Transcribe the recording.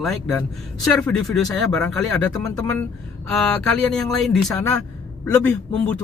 Like dan share video-video saya, barangkali ada teman-teman kalian yang lain di sana lebih membutuhkan.